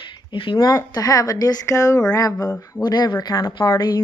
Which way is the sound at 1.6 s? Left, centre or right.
Left.